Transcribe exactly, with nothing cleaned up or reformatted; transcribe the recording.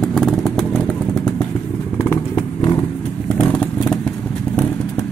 (no speech)